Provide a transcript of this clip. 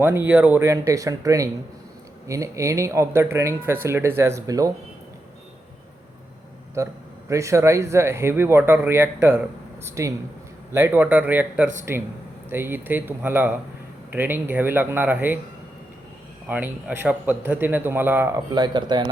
1 year orientation training in any of the training facilities as below. तर pressurise heavy water reactor steam, light water reactor steam, तर इथे तुम्हाला training घ्यावी लागणार आहे आणि अशा पद्धतीने तुम्हाला अप्लाय करता येणार.